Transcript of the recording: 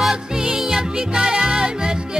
Sozinha ficará.